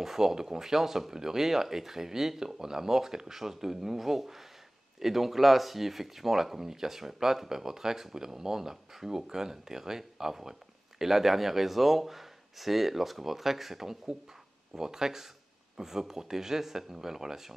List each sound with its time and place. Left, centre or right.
0.0 s speech: centre